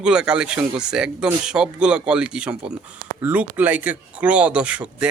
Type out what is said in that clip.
গুলা কালেকশন করছে, একদম সবগুলা কোয়ালিটি সম্পন্ন, look like a ক্র দর্শক।